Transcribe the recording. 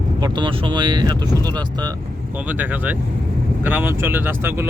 বর্তমান সময়ে এত সুন্দর রাস্তা কমে দেখা যায়। গ্রামাঞ্চলের রাস্তাগুলো।